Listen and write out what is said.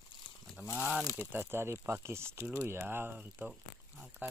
Teman-teman, kita cari pakis dulu ya untuk makan.